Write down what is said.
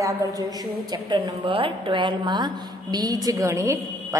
આગળ જોઈશું chapter number 12માં બીજગણિત.